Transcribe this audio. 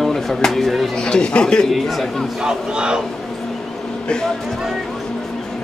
I want to cover your ears in like 58 seconds.